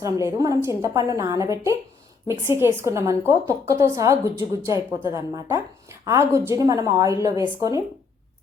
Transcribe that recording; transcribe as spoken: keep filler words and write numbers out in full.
లేదు. మనం చింతపండు నానబెట్టి మిక్సీకి వేసుకున్నాం అనుకో, తొక్కతో సహా గుజ్జు గుజ్జు అయిపోతుంది అనమాట. ఆ గుజ్జుని మనం ఆయిల్లో వేసుకొని.